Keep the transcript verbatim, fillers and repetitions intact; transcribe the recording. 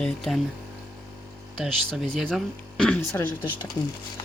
Ten też sobie zjedzą. Sorry, że też takim.